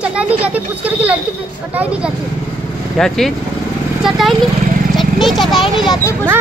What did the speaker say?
चटाई नहीं जाती, पुष्कर की लड़की पटाई नहीं जाती। क्या चीज? चटाई नहीं, चटनी चटाई नहीं जाती।